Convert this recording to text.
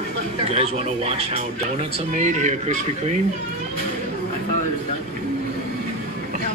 You guys want to watch how donuts are made here at Krispy Kreme? I thought it was done.